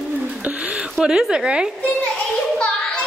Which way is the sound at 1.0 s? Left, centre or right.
Centre.